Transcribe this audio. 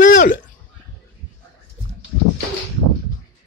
Really?